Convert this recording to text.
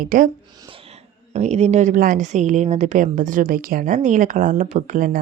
ഇതിന്റെ ഒരു plant sale ചെയ്യുന്നത് ഇപ്പോൾ 80 രൂപയ്ക്കാണ്. നീല കളറിലെ പൂക്കൾ തന്നെ.